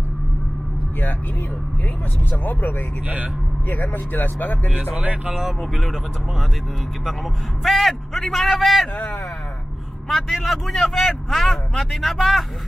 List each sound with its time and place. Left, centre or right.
3.6 s speech: left
4.9 s speech: right
7.6 s speech: centre
10.0 s speech: centre